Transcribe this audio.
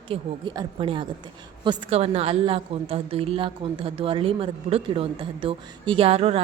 ಹೋಗಿ ಅರ್ಪಣೆ ಆಗುತ್ತೆ. ಪುಸ್ತಕವನ್ನು ಅಲ್ಲಾಕುವಂತಹದ್ದು, ಇಲ್ಲಾಕುವಂತಹದ್ದು, ಅರಳಿ ಮರದ ಬುಡಕ್ಕಿಡುವಂತಹದ್ದು. ಈಗ ಯಾರೋ.